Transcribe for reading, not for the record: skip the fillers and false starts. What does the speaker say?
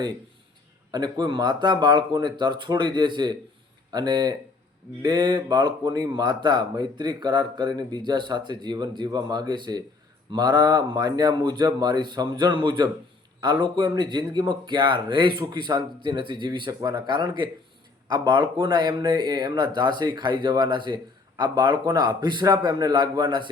નહીં. અને કોઈ માતા બાળકોને તરછોડી દે છે અને બે બાળકોની માતા મૈત્રી કરાર કરીને બીજા સાથે જીવન જીવવા માગે છે. મારા માન્યા મુજબ, મારી સમજણ મુજબ આ લોકો એમની જિંદગીમાં ક્યારેય સુખી શાંતિથી નથી જીવી શકવાના, કારણ કે આ બાળકોના એમને એમના જાસે ખાઈ જવાના છે, આ બાળકોના અભિશ્રાપ એમને લાગવાના છે.